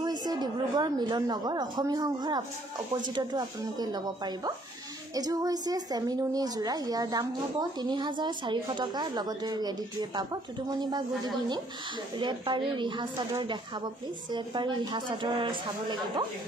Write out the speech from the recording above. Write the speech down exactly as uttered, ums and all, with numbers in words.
হৈছে ডিব্ৰুগড় মিলন নগৰ অসমীয়া সংঘৰ অপজিটতো আপোনালোকে ল'ব পাৰিব। এইযোৰ হৈছে চেমি নুনি যোৰা, ইয়াৰ দাম হ'ব তিনি হাজাৰ চাৰিশ টকা, লগতে ৰেডি টুৱে পাব। টুটুমণি বা, good evening. Red পাৰি ৰিহা চাদৰ দেখাব প্লিজ। ৰেড পাৰি ৰিহা চাদৰ চাব লাগিব।